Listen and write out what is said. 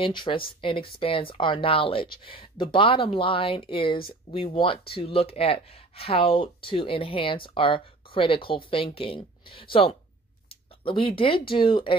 Interests and expands our knowledge. The bottom line is we want to look at how to enhance our critical thinking. So we did do